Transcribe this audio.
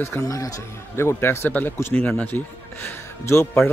करना क्या चाहिए? देखो, टेस्ट से पहले कुछ नहीं करना चाहिए। जो पढ़